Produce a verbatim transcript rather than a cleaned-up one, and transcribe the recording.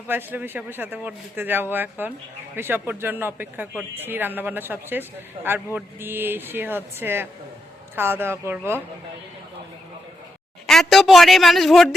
আসলে মিশাপুর সাথে ভোট দিতে যাব এখন। মিশাপুর জন্য অপেক্ষা করছি, রান্নাবান্না সব শেষ, আর ভোট দিয়ে এসে হচ্ছে খাওয়া দাওয়া করব। এত পরে মানুষ ভোট।